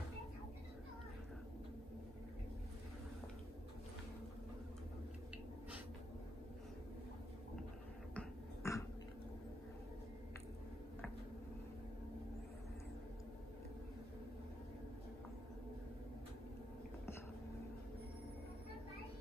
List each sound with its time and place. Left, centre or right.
8.1 s beatboxing: centre